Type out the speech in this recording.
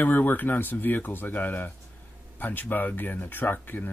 We were working on some vehicles. I got a Punchbug and a truck and